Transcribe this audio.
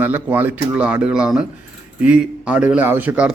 നല്ല ക്വാളിറ്റിയിലുള്ള ആടുകളാണ്. ഈ ആടുകളെ ആവശ്യക്കാർ.